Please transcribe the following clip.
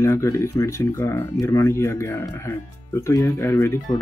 मिलाकर इस मेडिसिन का निर्माण किया गया है। दोस्तों, यह एक आयुर्वेदिक प्रोडक्ट।